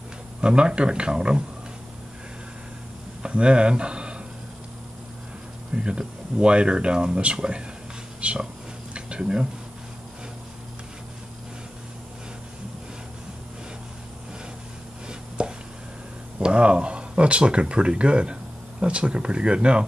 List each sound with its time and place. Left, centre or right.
0.4 s speech: centre
3.2 s speech: right
5.8 s speech: centre
8.9 s a sound: centre
15.0 s a sound: centre
16.3 s speech: right